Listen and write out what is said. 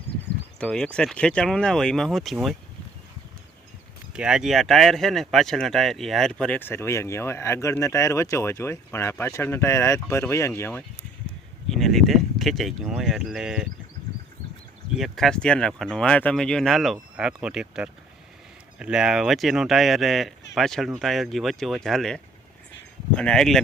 તો એક સાઈડ ખેંચાણું ના હોય, એમાં શું થયું હોય કે આજે આ ટાયર છે ને પાછળના ટાયર એ હાર પર એક સાઈડ વયા ગયા હોય, આગળના ટાયર વચ્ચે વચ્ચે હોય, પણ આ પાછળના ટાયર હાર પર વયા ગયા હોય, એને લીધે ખેંચાઈ ગયું હોય. એટલે એ એક ખાસ ધ્યાન રાખવાનું. આ તમે જો ના લો આખો ટ્રેક્ટર, એટલે આ વચ્ચેનું ટાયર પાછળનું ટાયર જે વચ્ચે વચ્ચે હાલે અને આગલા.